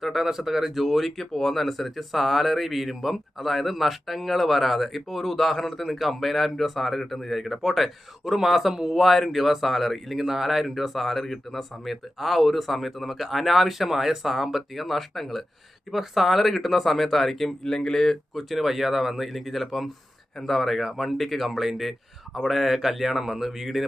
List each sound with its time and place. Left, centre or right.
0.0 s speech: centre
9.0 s speech: centre
10.2 s speech: centre
17.6 s speech: centre
18.3 s speech: centre